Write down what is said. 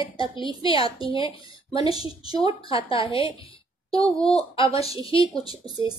तकलीफें आती हैं, मनुष्य चोट खाता है, तो वो अवश्य ही कुछ उसे।